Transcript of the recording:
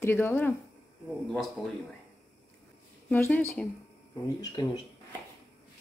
3 доллара? Ну, 2,5. Можно я съем? Ну, ешь, конечно.